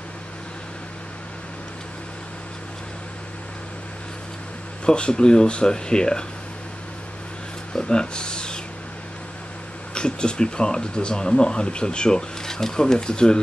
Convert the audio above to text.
Possibly also here, but that's could just be part of the design. I'm not 100% sure. I'll probably have to do a